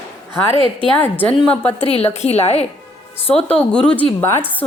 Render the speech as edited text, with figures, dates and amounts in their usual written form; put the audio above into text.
હારે ત્યાં જન્મપત્રી લખી લાયે, સો તો ગુરુજી બાચ.